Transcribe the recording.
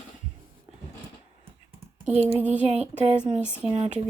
Jak widzicie, to jest mój skin oczywiście.